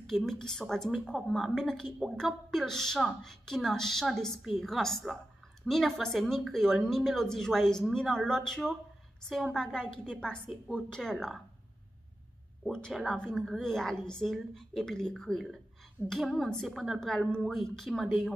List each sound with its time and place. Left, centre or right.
0.0 s a woman's voice: centre
12.6 s a woman's voice: centre